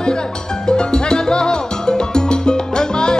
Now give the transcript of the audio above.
En el bajo, el maestro.